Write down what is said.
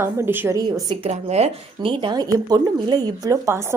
சாமுண்டீஸ்வரி யோசிக்கிறாங்க, நீ தான் என் பொண்ணு மேல இவ்வளோ பாசம்.